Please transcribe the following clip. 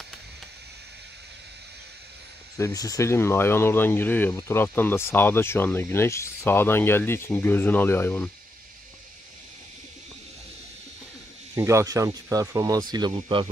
Size bir şey söyleyeyim mi? Hayvan oradan giriyor ya. Bu taraftan da sağda şu anda güneş. Sağdan geldiği için gözünü alıyor hayvanın. Çünkü akşamki performansıyla bu performans.